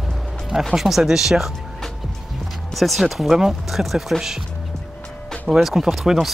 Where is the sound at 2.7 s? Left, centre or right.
Centre.